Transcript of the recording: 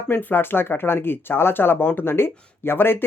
Apartment flats లాగా కట్టడానికి చాలా చాలా బాగుంటుందండి. ఎవరైతే